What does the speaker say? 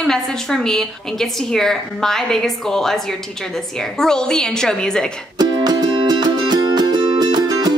Message from me and gets to hear my biggest goal as your teacher this year. Roll the intro music.